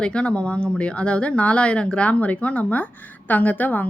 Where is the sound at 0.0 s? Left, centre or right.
Centre.